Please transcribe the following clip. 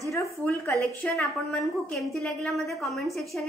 ଆଜିର ଫୁଲ୍ କଲେକ୍ସନ୍ ଆପଣମାନଙ୍କୁ କେମିତି ଲାଗିଲା ମୋତେ କମେଣ୍ଟ ସେକ୍ସନରେ।